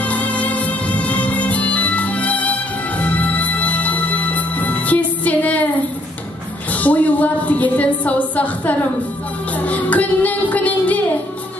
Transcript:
Кестені оюлап тігетін саусақтарым күннің күнінде.